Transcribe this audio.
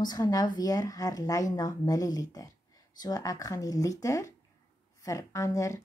Ons gaan nou weer herlei na milliliter. So ek gaan die liter verander